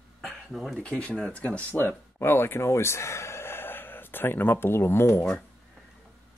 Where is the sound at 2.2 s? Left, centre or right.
Left.